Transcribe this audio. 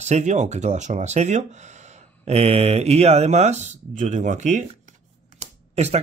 Asedio, aunque todas son asedio. Y además yo tengo aquí esta.